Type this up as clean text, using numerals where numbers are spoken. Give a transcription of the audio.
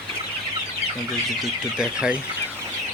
আপনাদের যদি একটু দেখাই।